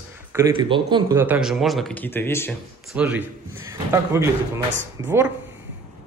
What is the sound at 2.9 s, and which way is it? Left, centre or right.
Speech, right.